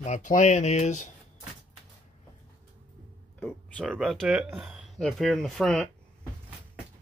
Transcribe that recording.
My plan is, oh, sorry about that, up here in the front,